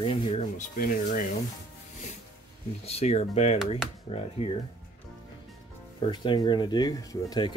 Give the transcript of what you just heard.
In here, I'm going to spin it around. You can see our battery right here. First thing we're going to do is we'll take